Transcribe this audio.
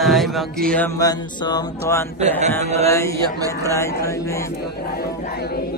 មកជាមិនសូមទាន់ព្រះអរិយមេត្រៃត្រៃវេ។